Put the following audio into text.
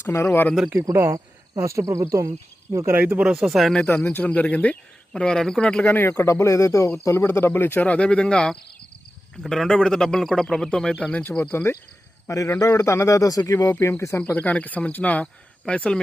వారందరికీ కూడా రాష్ట్ర ప్రభుత్వం ఈ యొక్క రైతు భరోసా సాయాన్ని అయితే అందించడం జరిగింది. మరి వారు అనుకున్నట్లుగానే ఈ యొక్క డబ్బులు ఏదైతే తొలి విడత డబ్బులు ఇచ్చారో అదేవిధంగా ఇక్కడ రెండో విడత డబ్బులను కూడా ప్రభుత్వం అయితే అందించబోతుంది. మరి రెండో విడత అన్నదాత సుఖీభవ పిఎం కిసాన్ పథకానికి సంబంధించిన పైసలు.